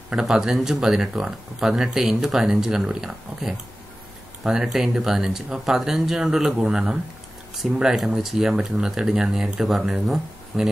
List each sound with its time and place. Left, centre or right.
0.1 s speech: centre